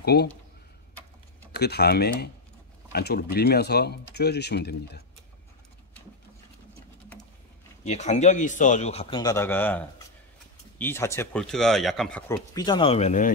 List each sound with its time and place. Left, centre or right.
0.0 s speech: left
1.5 s speech: left
7.8 s a man's voice: left